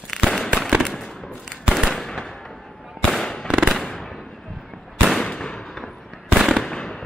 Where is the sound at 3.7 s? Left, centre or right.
Centre.